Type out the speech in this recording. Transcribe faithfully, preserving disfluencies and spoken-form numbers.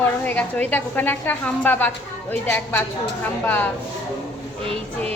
বড় হয়ে গেছে। ওই দেখ ওখানে একটা হাম্বা বাছ, ওই দেখ বাছুর হাম্বা, এই যে।